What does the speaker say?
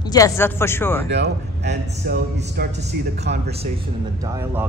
Yes, that's for sure. You know? And so you start to see the conversation and the dialogue.